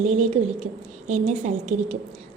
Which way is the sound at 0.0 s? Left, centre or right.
Right.